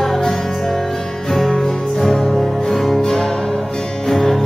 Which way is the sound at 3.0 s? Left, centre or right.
Centre.